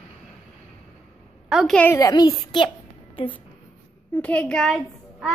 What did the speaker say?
Okay, let me skip this. Okay, guys.